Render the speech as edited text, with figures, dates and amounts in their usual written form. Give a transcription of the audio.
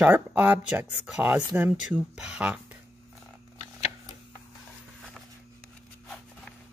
Sharp objects cause them to pop.